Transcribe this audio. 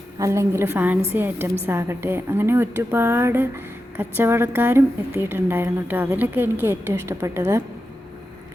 അല്ലെങ്കിൽ fancy items ആകട്ടെ, അങ്ങനെ ഒരുപാട് കച്ചവടക്കാരും എത്തിയിട്ടുണ്ടായിരുന്നു കേട്ടോ. അതിലൊക്കെ എനിക്ക് ഏറ്റവും ഇഷ്ടപ്പെട്ടത്.